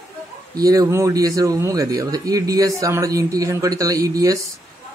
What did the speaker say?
ই এর অভিমুখ, ডিএস এর অভিমুখ এদিকে। অর্থাৎ ইডিএস আমরা যে ইন্টিগ্রেশন করি, তাহলে ইডিএস।